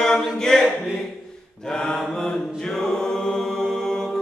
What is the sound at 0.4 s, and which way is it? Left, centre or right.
A capella, centre.